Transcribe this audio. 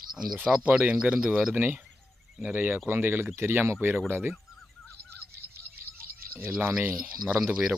அந்த சாப்பாடு எங்கேருந்து வருதுன்னே நிறைய குழந்தைகளுக்கு தெரியாமல் போயிடக்கூடாது, எல்லாமே மறந்து போயிடக்கூடாது.